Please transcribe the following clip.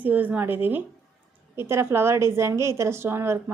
Use ಮಾಡಿದ್ದೀವಿ. ಈ ಥರ ಫ್ಲವರ್ ಡಿಸೈನ್ಗೆ ಈ ಥರ ಸ್ಟೋನ್ ವರ್ಕ್.